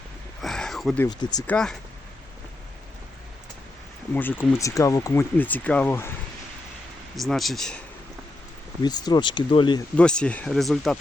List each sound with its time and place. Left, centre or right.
0.4 s a sound: centre
1.0 s speech: centre
4.1 s speech: centre
7.2 s speech: centre
8.8 s speech: centre
10.0 s speech: centre